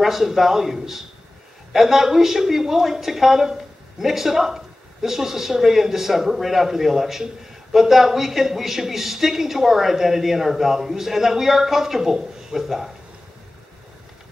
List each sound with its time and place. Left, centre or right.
0.0 s a woman's voice: centre